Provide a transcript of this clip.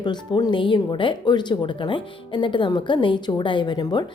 Spoon നെയ്യും കൂടെ ഒഴിച്ചു കൊടുക്കണേ. എന്നിട്ട് നമുക്ക് നെയ്യ് ചൂടായി വരുമ്പോൾ